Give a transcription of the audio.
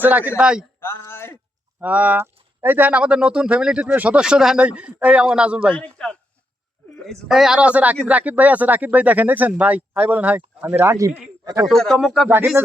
রাকিব ভাই। এই দেখেন আমাদের নতুন ফ্যামিলি ট্রিপের সদস্য দেখেন, এই আমার নাজুল ভাই, এই আরো আছে রাকিব, রাকিব ভাই আছে, রাকিব ভাই দেখেন, দেখছেন ভাই, হাই বলেন হাই। আমি রাকিব, একটা টোক্কা মোক্কা। রাকিব।